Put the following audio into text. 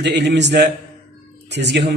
Elimizle tezgahımızı.